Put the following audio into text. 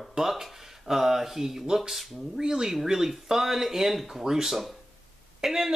Buck. He looks really, really fun and gruesome. And then